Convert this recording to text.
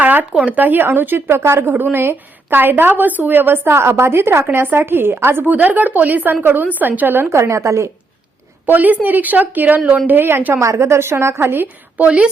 काळात कोणताही अनुचित प्रकार घडू नये, कायदा व सुव्यवस्था अबाधित राखण्यासाठी आज भुदरगड पोलिसांकडून संचलन करण्यात आले. पोलीस निरीक्षक किरण लोंढे यांच्या मार्गदर्शनाखाली पोलीस.